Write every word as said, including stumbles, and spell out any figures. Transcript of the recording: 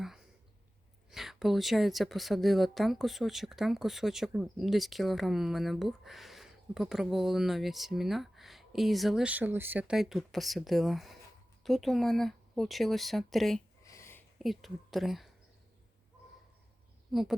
Получається, посадила там кусочок, там кусочок, десь кілограм у мене був. Попробувала нові семена. І залишилося, та й тут посадила. Тут у мене вийшло три і тут три. Ну,